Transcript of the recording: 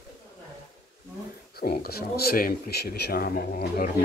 Comunque sono semplici, diciamo, normali.